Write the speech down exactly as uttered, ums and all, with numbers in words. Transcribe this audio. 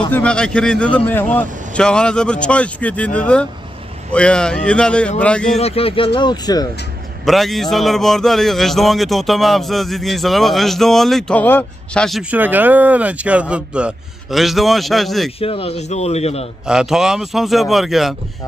Buyoqqa kiring dedi, mehmon choyxonada bir choy ichib keting dedi. Endi haligi biragi Aka ekanlar u kishi. Biragi insonlar borda, haligi G'ijduvonga to'xtamabsiz deydigan insonlar bor. G'ijduvonlik tog'a shashlik pishir ekan, ichkarida turibdi. G'ijduvon shashlik. G'ijduvonligini. Tog'amiz somsa bor ekan.